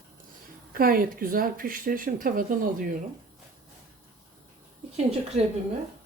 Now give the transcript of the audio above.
Gayet güzel pişti. Şimdi tavadan alıyorum. İkinci krebimi.